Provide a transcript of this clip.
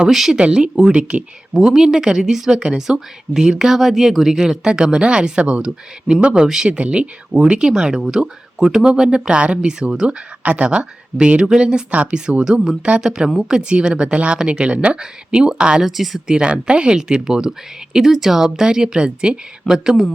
ಭವಿಷ್ಯದಲ್ಲಿ ಹೂಡಿಕೆ. ಭೂಮಿಯನ್ನು ಖರೀದಿಸುವ ಕನಸು ದೀರ್ಘಾವಧಿಯ ಗುರಿಗಳತ್ತ ಗಮನ ಹರಿಸಬಹುದು. ನಿಮ್ಮ ಭವಿಷ್ಯದಲ್ಲಿ ಹೂಡಿಕೆ ಮಾಡುವುದು, ಕುಟುಂಬವನ್ನು ಪ್ರಾರಂಭಿಸುವುದು ಅಥವಾ ಬೇರುಗಳನ್ನು ಸ್ಥಾಪಿಸುವುದು ಮುಂತಾದ ಪ್ರಮುಖ ಜೀವನ ಬದಲಾವಣೆಗಳನ್ನು ನೀವು ಆಲೋಚಿಸುತ್ತೀರಾ ಅಂತ ಹೇಳ್ತಿರ್ಬೋದು. ಇದು ಜವಾಬ್ದಾರಿಯ ಪ್ರಜ್ಞೆ ಮತ್ತು.